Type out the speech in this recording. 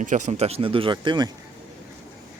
Часом теж не дуже активний.